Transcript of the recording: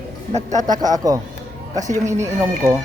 Nagtataka ako kasi yung iniinom ko,